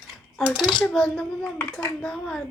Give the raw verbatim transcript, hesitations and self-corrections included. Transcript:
Arkadaşlar, bende bundan bir tane daha vardı.